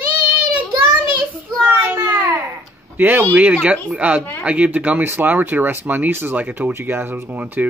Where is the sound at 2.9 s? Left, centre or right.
Right.